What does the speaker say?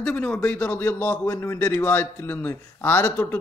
ഇബ്നു ഉബൈദ റളിയല്ലാഹു അൻഹുവിന്റെ റിവായത്തിൽ നിന്ന് ആരെ തൊട്ട്?